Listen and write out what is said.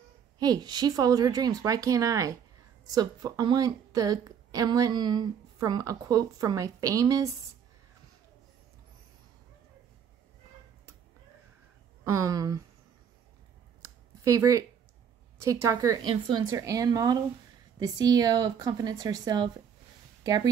Hey, she followed her dreams. Why can't I? So I want the Emlenton from a quote from my famous favorite TikToker, influencer, and model, the CEO of Confidence herself, Gabrielle.